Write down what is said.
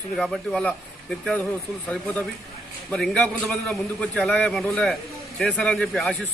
కాబట్టి వాళ్ళ నిత్యావసర వస్తువులు సరిపోతాయి. మరి ఇంకా కొంతమంది కూడా ముందుకు వచ్చి అలాగే మనోళ్ళే చేస్తారని చెప్పి ఆశిస్తూ.